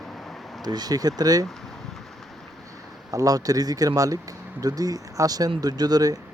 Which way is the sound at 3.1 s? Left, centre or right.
Right.